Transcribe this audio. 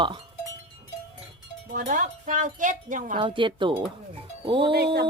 บ่ดอก 27 ยังว่า 27 โต โอ้